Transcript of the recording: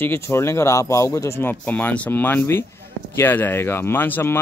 की छोड़ लेंगे और आप आओगे तो उसमें आपका मान सम्मान भी किया जाएगा। मान सम्मान।